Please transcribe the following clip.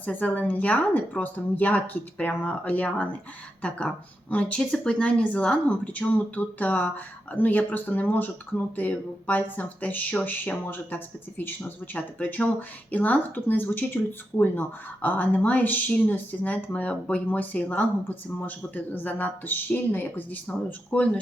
Це зелень ліани, просто м'якіть прямо ліани така. Чи це поєднання з ілангом, причому тут, ну, я просто не можу ткнути пальцем в те, що ще може так специфічно звучати. Причому іланг тут не звучить олдскульно, немає щільності, знаєте, ми боїмося ілангу, бо це може бути занадто щільно, якось дійсно олдскульно.